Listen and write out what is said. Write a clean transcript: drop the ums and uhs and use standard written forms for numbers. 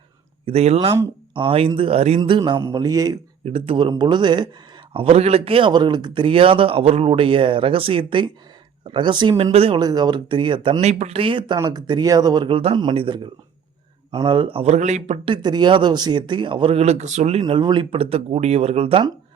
இதையெல்லாம் ஆய்ந்து அறிந்து நாம் வழியை எடுத்து வரும் பொழுது அவர்களுக்கே அவர்களுக்கு தெரியாத அவர்களுடைய ரகசியத்தை, ரகசியம் என்பதே அவருக்கு தெரியாது. தன்னை பற்றியே தனக்கு தெரியாதவர்கள் தான் மனிதர்கள். ஆனால் அவர்களை பற்றி தெரியாத விஷயத்தை அவர்களுக்கு சொல்லி நல்வழிப்படுத்தக்கூடியவர்கள் தான்.